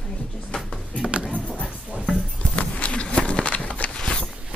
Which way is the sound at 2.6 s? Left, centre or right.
Left.